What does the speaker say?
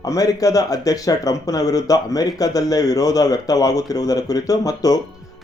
ಅಮೆರಿಕದ ಅಧ್ಯಕ್ಷ ಟ್ರಂಪ್ನ ವಿರುದ್ಧ ಅಮೆರಿಕದಲ್ಲೇ ವಿರೋಧ ವ್ಯಕ್ತವಾಗುತ್ತಿರುವುದರ ಕುರಿತು ಮತ್ತು.